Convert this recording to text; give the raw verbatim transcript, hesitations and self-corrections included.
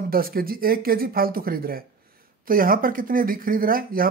दस के जी, एक के जी फालतू खरीद रहा है। तो यहाँ पर कितने अधिक खरीद रहा है, यहाँ।